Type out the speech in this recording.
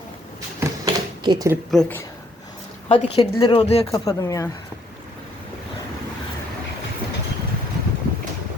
Getirip bırak. Hadi kedileri odaya kapadım ya.